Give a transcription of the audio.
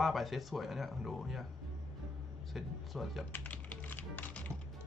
ว่าไปเซตสวยนะเนี่ยดูเฮีย เซตสวยจัด